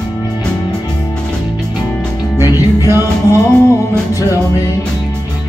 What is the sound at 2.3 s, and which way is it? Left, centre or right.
Music, right.